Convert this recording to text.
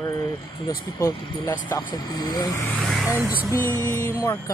those people to be less toxic to you and just be more